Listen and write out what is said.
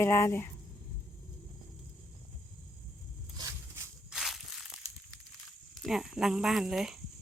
ลาเนี่ย เนี่ยหลังบ้านเลย